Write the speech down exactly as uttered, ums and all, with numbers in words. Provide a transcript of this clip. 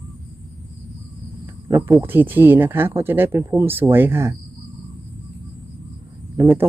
เราปลูกทีๆนะคะก็จะได้เป็นพุ่มสวยค่ะ เราไม่ต้อง